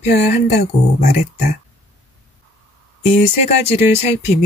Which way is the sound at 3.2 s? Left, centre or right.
Centre.